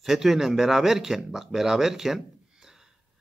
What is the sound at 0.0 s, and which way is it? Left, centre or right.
Speech, centre.